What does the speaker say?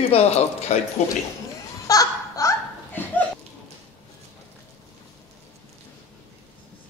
Überhaupt kein Problem.